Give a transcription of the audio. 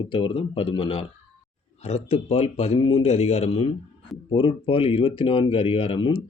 தொகுத்தவர் தான் பதுமனார். அறத்துப்பால் 13 அதிகாரமும் பொருட்பால் 24 அதிகாரமும்.